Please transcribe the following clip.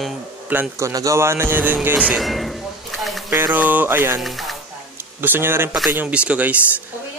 Plant ko. Nagawa na niya din guys eh. Pero ayan, gusto niya na rin patay yung bees ko guys.